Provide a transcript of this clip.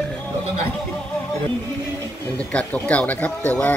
บรรยากาศเก่าๆนะครับ แต่ว่า